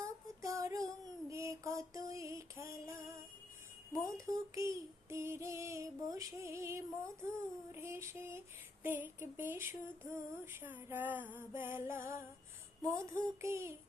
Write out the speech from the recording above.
তরঙ্গে কতই খেলা। মধু কি তীরে বসে মধুর হেসে দেখবে শুধু সারা বেলা। মধুকে।